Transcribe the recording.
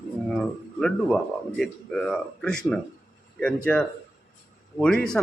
लड्डू बाबा म्हणजे कृष्ण यांच्या होळी सण.